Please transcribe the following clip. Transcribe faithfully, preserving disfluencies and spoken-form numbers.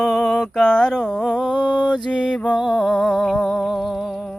কারো জীবন।